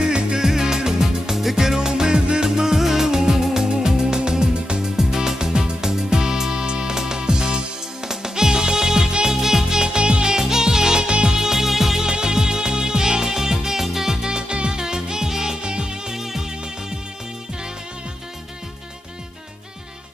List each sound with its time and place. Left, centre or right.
0.0 s music: right
0.5 s music: centre
4.9 s music: centre
9.9 s music: right
11.1 s music: right
11.3 s music: centre
12.0 s music: right
16.2 s music: centre